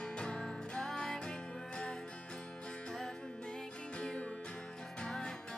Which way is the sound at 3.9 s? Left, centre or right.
Centre.